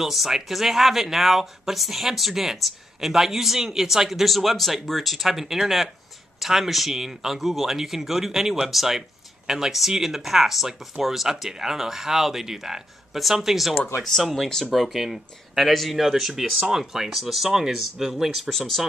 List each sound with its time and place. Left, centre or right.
0.0 s speech: centre